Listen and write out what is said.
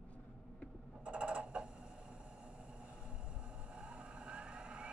(no speech)